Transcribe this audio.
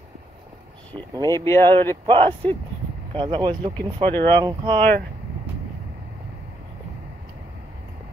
Shit, maybe I already passed it because I was looking for the wrong car.